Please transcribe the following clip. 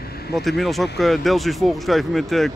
Wat inmiddels ook deels is volgeschreven met